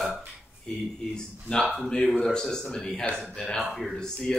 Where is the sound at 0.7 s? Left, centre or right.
Centre.